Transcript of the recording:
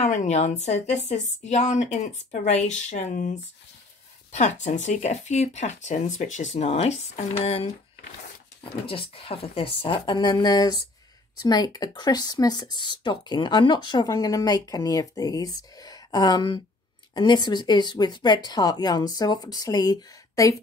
Yarn. So this is Yarn Inspirations pattern. So you get a few patterns, which is nice. And then let me just cover this up. And then there's to make a Christmas stocking. I'm not sure if I'm going to make any of these. And this is with Red Heart Yarn. So obviously they've